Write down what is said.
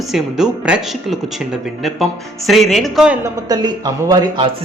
చూసే ముందు ప్రేక్షకులకు చిన్న విన్నపం. శ్రీ రేణుకా ఎల్లమ్మ తల్లి అమ్మవారి.